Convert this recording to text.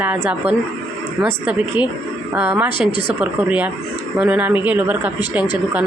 आज आपण मस्तपैकी माशांची सफर करूया म्हणून आम्ही गेलो बरं का फिश टँकच्या दुकानात.